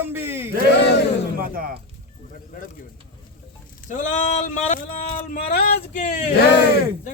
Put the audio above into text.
Sevalal Maharaj ki.